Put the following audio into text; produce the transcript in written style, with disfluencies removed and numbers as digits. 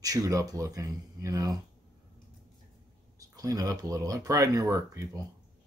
chewed up looking, you know. Just clean it up a little. Have pride in your work, people.